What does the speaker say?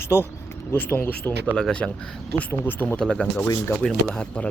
Gustong gusto mo talaga siyang, gustong gusto mo talagang gawin, gawin mo lahat para.